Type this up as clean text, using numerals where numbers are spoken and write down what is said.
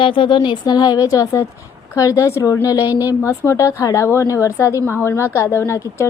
થતો national highway 64 ખડધજ રોડને લઈને મસમોટા ખાડાઓ અને વરસાદી માહોલમાં કાદવના કિચડ.